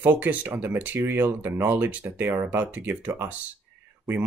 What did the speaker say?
Focused on the material, the knowledge that they are about to give to us. We